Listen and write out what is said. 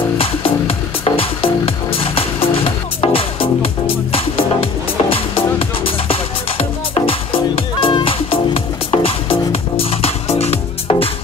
(no speech)